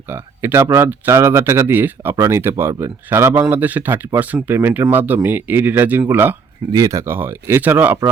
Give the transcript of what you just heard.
এটা আপনারা 4000 টাকা দিয়ে আপনারা নিতে পারবেন। সারা বাংলাদেশে 30% পেমেন্টের মাধ্যমে এই ডিটারজেন্টগুলো দিয়ে থাকা হয়। এছাড়াও আপনারা